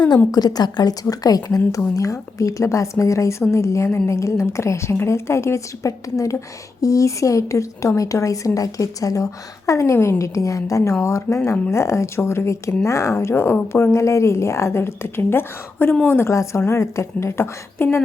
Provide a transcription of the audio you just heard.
നമുക്കൊരു തക്കാളി ചോറ് കഴിക്കണമെന്ന് തോന്നിയാൽ വീട്ടിൽ ബാസ്മതി റൈസ് ഒന്നും ഇല്ലയെന്നുണ്ടെങ്കിൽ നമുക്ക് റേഷൻ കടയിലത്തെ അരി വെച്ചിട്ട് പെട്ടെന്നൊരു ഈസി ആയിട്ടൊരു ടൊമാറ്റോ റൈസ് ഉണ്ടാക്കി വെച്ചാലോ. അതിന് വേണ്ടിയിട്ട് ഞാൻ എന്താ നോർമൽ നമ്മൾ ചോറ് വെക്കുന്ന ആ ഒരു പുഴുങ്ങലരിയില്ലേ അതെടുത്തിട്ടുണ്ട്. ഒരു 3 ഗ്ലാസ്സോളം എടുത്തിട്ടുണ്ട് കേട്ടോ. പിന്നെ.